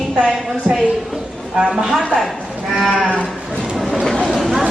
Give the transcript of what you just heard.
Time unsay mahatag nga.